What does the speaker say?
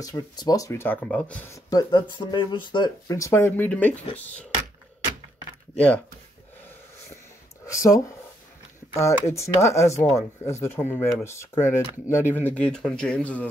We're supposed to be talking about, but that's the Mavis that inspired me to make this. Yeah. So, it's not as long as the Tomy Mavis. Granted, not even the Gage 1 James is as